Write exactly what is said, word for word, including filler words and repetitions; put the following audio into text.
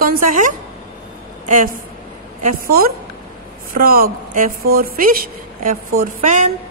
कौन सा है? F. F for frog, F for fish, F for fan.